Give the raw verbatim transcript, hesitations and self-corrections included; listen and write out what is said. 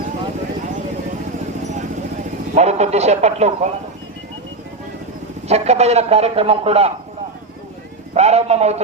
మరికొద్దిసేపట్లో చెక్క భజన కార్యక్రమం కూడా ప్రారంభమవుతుంది.